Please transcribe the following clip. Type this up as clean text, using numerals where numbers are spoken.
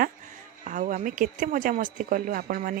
ଆଉ ଆମେ କେତେ ମଜାମସ୍ତି କଲୁ ଆପଣମାନେ।